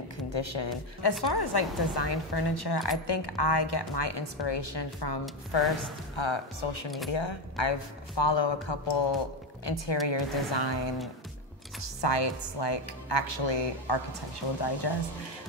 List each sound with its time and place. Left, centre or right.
0.3 s speech: left
1.2 s a woman's voice: left